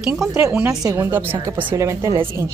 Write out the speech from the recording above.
Aquí encontré una segunda opción que posiblemente les